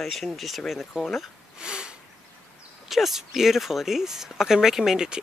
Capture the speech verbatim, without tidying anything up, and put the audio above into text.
Station just around the corner. Just beautiful it is. I can recommend it to